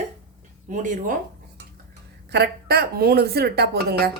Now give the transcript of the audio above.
மூடிடுவோம். கரெக்டாக 3 விசில் விட்டால் போதுங்க.